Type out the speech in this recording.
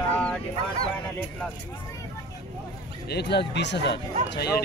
Demand final 1,20,000। 1,20,000। अच्छा, ये।